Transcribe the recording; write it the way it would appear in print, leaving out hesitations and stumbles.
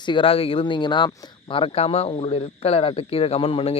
ரசிகராக இருந்தீங்கன்னா மறக்காமல் உங்களுடைய ரெட் கலர் ஆட்டை கீழே கமெண்ட் பண்ணுங்கள்.